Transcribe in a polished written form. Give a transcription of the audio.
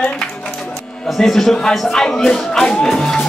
Das nächste Stück heißt Eigentlich, Eigentlich.